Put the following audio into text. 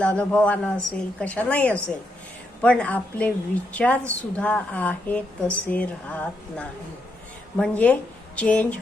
अनुभवानं असेल, कशानंही असेल, पण आपले विचारसुद्धा आहे तसे राहत नाही, म्हणजे चेंज.